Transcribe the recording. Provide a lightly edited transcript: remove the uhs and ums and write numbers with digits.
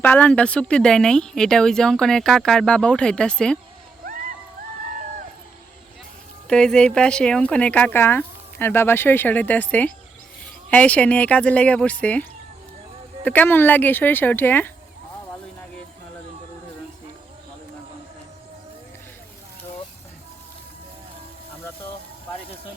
পালানটা চুক্তি দেয় নাই, এটা ওই যে অঙ্কনের কাকার বাবা উঠাইতাছে। তো এই যে এই পাশে অঙ্কনের কাকা আর বাবা সরিষা উঠাইতেছে, এসে নিয়ে কাজে লেগে পড়ছে। তো কেমন লাগে সরিষা উঠে? হ্যাঁ, ভালোই লাগে, মেলা দিন পরে উঠে যাচ্ছি, ভালোই লাগছে। তো আমরা তো বাড়িতে চলে।